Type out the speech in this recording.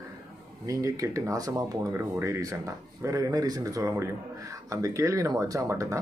நீங்கள் கெட்டு நாசமாக போகணுங்கிற ஒரே ரீசன் தான். வேறு என்ன ரீசன் சொல்ல முடியும்? அந்த கேள்வி நம்ம வச்சா மட்டும்தான்.